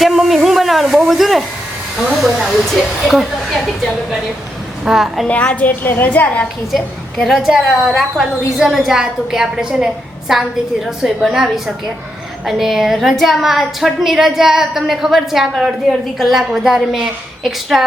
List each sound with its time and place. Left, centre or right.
0.0 s speech: centre
4.9 s a woman's voice: centre
5.3 s a woman's voice: left
7.3 s a woman's voice: centre